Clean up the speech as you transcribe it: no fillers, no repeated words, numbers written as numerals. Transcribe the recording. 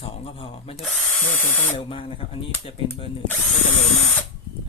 2ก็พอไม่จำเป็นต้องเร็วมากนะครับ อันนี้จะเป็นเบอร์1ก็จะเร็วมาก